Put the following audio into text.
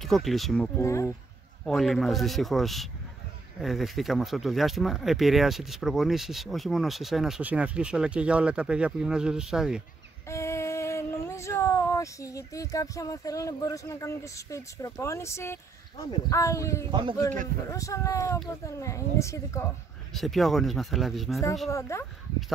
Το κλείσιμο που όλοι μας δυστυχώς δεχτήκαμε αυτό το διάστημα, επηρέασε τις προπονήσεις όχι μόνο σε σένα, στο συναθλή σου, αλλά και για όλα τα παιδιά που γυμνάζονται στο στάδιο. Νομίζω όχι, γιατί κάποιοι άμα θέλουν μπορούσαν να κάνουν και στο σπίτι τους προπόνηση, άλλοι μπορεί να μην μπορούσαν, οπότε ναι, είναι σχετικό. Σε ποιο αγώνισμα θα λάβεις μέρος; Στα 80. Στα